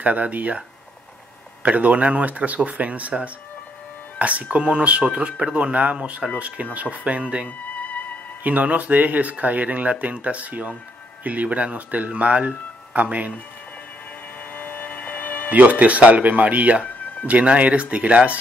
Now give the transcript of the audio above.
Cada día. Perdona nuestras ofensas, así como nosotros perdonamos a los que nos ofenden. Y no nos dejes caer en la tentación, y líbranos del mal. Amén. Dios te salve María, llena eres de gracia.